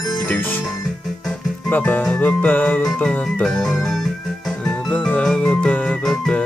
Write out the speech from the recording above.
You douche. Ba ba ba ba ba ba ba. Ba ba ba ba ba.